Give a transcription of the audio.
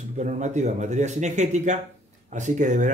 Supernormativa en materia cinegética, así que deberá